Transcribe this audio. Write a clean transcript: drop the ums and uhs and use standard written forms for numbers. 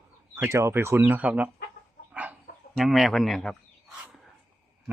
เขาจะเอาไปคุ้นเนาะครับเนาะ ยังแม่เพิ่นเนี่ยครับ